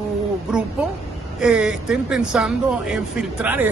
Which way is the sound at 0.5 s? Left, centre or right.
Centre.